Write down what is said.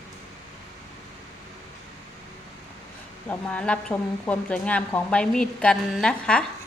เรามารับชมความสวยงามของใบมีดกันนะคะ